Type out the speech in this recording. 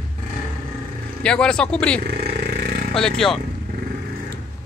E agora é só cobrir. Olha aqui, ó.